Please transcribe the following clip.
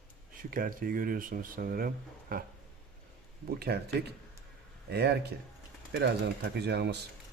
Şu kerteği görüyorsunuz sanırım. Heh. Bu kertek eğer ki birazdan takacağımız.